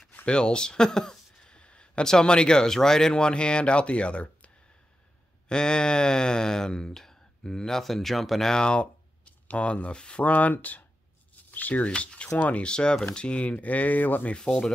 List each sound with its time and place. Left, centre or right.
0.1 s speech: left
5.5 s speech: centre
8.5 s speech: centre
10.2 s speech: left
14.3 s speech: centre